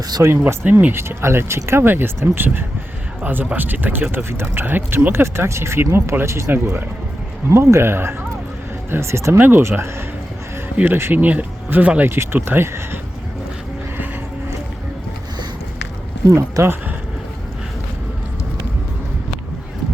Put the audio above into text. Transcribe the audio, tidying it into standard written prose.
W swoim własnym mieście, ale ciekawe jestem, czy... A zobaczcie, taki oto widoczek. Czy mogę w trakcie filmu polecieć na górę? Mogę! Teraz jestem na górze. Ile się nie wywalę gdzieś tutaj. No to...